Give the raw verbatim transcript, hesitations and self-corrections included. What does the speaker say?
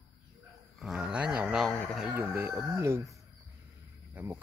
À, lá nhàu non thì có thể dùng để ốm lương. Là một.